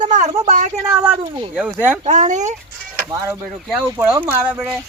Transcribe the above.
તમારે હાથમાં બાઈક ના આવવા દઉં હું. એવું છે એમ? તાણી. મારો બેટો કેવું પડે હો મારા બેટે.